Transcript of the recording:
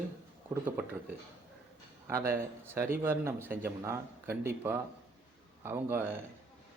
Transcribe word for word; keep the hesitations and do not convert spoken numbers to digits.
கொடுக்கப்பட்டிருக்கு. அதை சரிவர நம்ம செஞ்சோம்னா கண்டிப்பாக அவங்க.